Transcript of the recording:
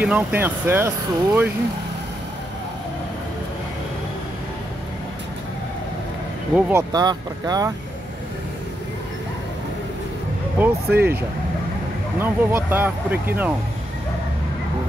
Não tem acesso hoje. Vou voltar para cá. Ou seja, não vou votar por aqui não. Vou